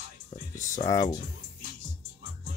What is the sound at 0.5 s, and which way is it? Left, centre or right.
Speech, centre.